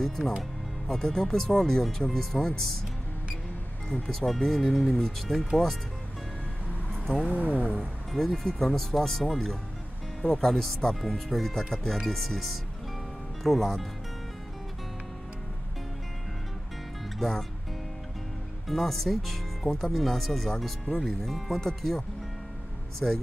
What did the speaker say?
Jeito não. Ó, tem até um pessoal ali, ó, não tinha visto antes. Tem um pessoal bem ali no limite da encosta. Então, verificando a situação ali, ó. Colocaram esses tapumes para evitar que a terra descesse pro lado da nascente, contaminasse as águas por ali, né? Enquanto aqui, ó, segue.